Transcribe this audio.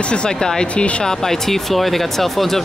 This is like the IT shop, IT floor. They got cell phones over